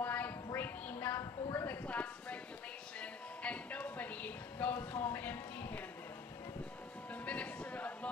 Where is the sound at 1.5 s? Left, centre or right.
Left.